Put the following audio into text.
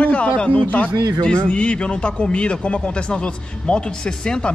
Não tá com desnível, né? Desnível, não tá comida, como acontece nas outras. Moto de 60